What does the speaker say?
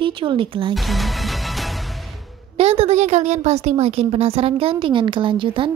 Diculik lagi. Dan tentunya kalian pasti makin penasaran kan dengan kelanjutan.